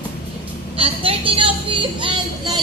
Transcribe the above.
At 13:05 and the